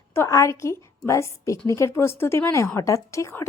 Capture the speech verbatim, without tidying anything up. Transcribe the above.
তো আর কি, বাস পিকনিকের প্রস্তুতি মানে হঠাৎ ঠিক হঠাৎ।